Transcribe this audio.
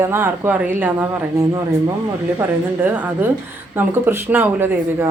ആർക്കും അറിയില്ല എന്നാണ് പറയണേന്ന് പറയുമ്പം മുരളി പറയുന്നുണ്ട്, അത് നമുക്ക് പ്രശ്നമാവില്ല ദേവിക.